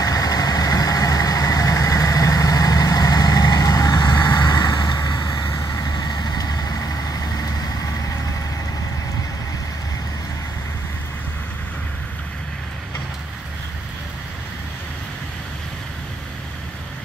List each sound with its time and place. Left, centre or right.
0.0 s vehicle: left
5.7 s vehicle: left